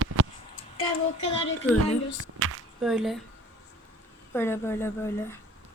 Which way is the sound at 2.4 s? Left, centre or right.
Right.